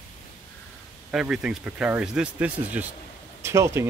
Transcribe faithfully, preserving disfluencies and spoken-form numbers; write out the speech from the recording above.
Everything's precarious. This, this is just tilting.